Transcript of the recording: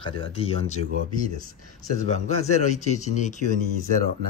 中では D45B です。施設番号は0112920。